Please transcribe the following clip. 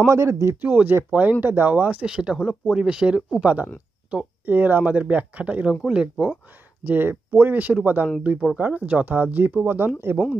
আমাদের দ্বিতীয় যে পয়েন্টটা দেওয়া আছে সেটা হলো পরিবেশের উপাদান। তো এর আমাদের ব্যাখ্যাটা এরকম লিখব যে পরিবেশের উপাদান দুই প্রকার, যথা জীব উপাদান এবং